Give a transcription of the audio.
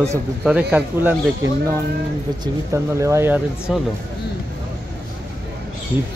Los suscriptores calculan de que no, Pechuguita no le va a llegar el solo. Y